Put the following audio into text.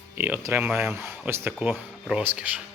І отримаємо ось таку розкіш.